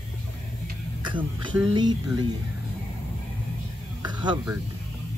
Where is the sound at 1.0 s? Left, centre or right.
Centre.